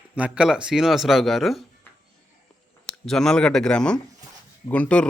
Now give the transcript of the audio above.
నక్కల శ్రీనివాసరావు గారు, జొన్నలగడ్డ గ్రామం, గుంటూరు.